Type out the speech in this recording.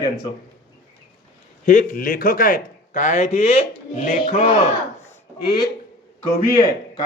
त्यांचं. हे एक लेखक आहेत. काय आहेत हे? लेखक. एक कवी आहे.